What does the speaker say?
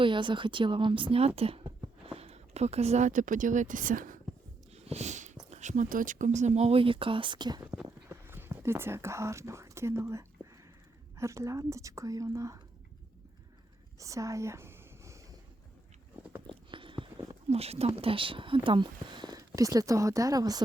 Я захотіла вам зняти, показати, поділитися шматочком зимової казки. Дивіться, як гарно кинули гірляндочку, і вона сяє. Може, там теж, там після того дерева.